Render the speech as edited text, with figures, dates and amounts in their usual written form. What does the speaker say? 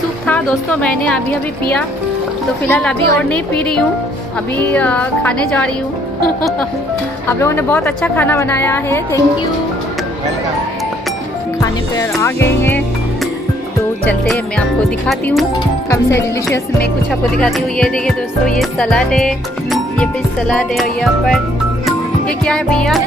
Soup था दोस्तों, मैंने अभी अभी पिया, तो फिलहाल अभी और नहीं पी रही हूँ, अभी खाने जा रही हूँ। आप लोगों ने बहुत अच्छा खाना बनाया है, thank you. खाने पर आ गए हैं तो चलते हैं, मैं आपको दिखाती हूँ कब से डिलीशियस में कुछ आपको दिखाती हूँ। ये देखिए दोस्तों, ये सलाद है, ये भी सलाद है, और यहाँ पर ये क्या है भैया?